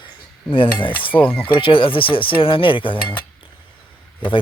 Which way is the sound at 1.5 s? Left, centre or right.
Left.